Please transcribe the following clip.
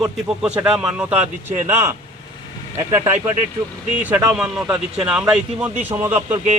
কর্তৃপক্ষ সেটা মান্যতা দিচ্ছে না। একটা টাইপার্টাইট চুক্তি সেটাও মান্যতা দিচ্ছে না। আমরা ইতিমধ্যেই শ্রম দপ্তরকে